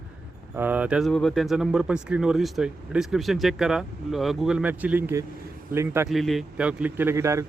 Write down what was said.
त्याचबरोबर त्यांचा नंबर पण स्क्रीनवर दिसतोय. डिस्क्रिप्शन चेक करा, गुगल मॅपची लिंक आहे, लिंक टाकलेली आहे, त्यावर क्लिक केलं की डायरेक्ट.